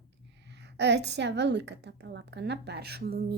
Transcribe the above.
Ця велика тапалапка на першому місці.